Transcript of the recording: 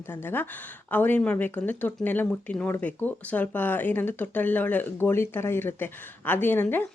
ಅಂದಾಗ ಅವ್ರೇನು ಮಾಡಬೇಕು ಅಂದರೆ ತೊಟ್ಟನ್ನೆಲ್ಲ ಮುಟ್ಟಿ ನೋಡಬೇಕು. ಸ್ವಲ್ಪ ಏನಂದರೆ ತೊಟ್ಟೆಲ್ಲ ಒಳ್ಳೆ ಗೋಳಿ ಥರ ಇರುತ್ತೆ, ಅದೇನೆಂದರೆ.